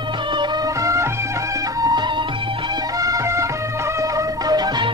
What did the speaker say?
(no speech)